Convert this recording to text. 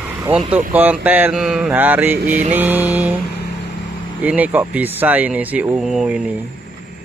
Untuk konten hari ini kok bisa ini si ungu ini.